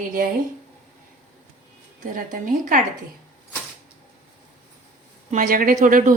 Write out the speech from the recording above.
आहे. तर आता मी काढते. माझ्याकडे थोडं.